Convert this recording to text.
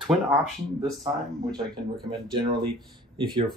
Twin option this time, which I can recommend generally if you're